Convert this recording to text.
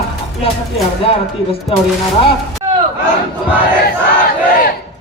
आपल्यासाठी अर्ध्या रात्री रस्त्यावर येणारा.